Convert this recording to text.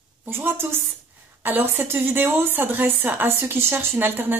Bonjour à tous. Alors cette vidéo s'adresse à ceux qui cherchent une alternative.